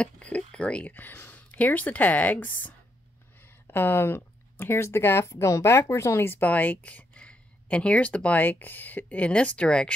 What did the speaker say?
Good grief. Here's the tags. Here's the guy going backwards on his bike. And here's the bike in this direction.